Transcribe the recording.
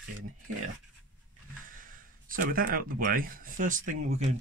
in here. So with that out of the way, first thing we're going